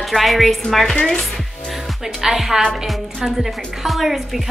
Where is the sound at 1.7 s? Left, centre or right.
Centre.